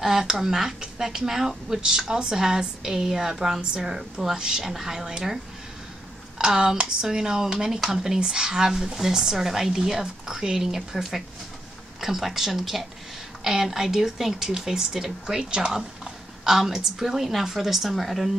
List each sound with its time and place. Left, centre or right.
0.0 s speech: centre